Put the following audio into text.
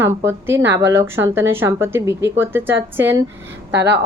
সম্পত্তি, নাবালক সন্তানের সম্পত্তি বিক্রি করতে চাচ্ছেন, তারা।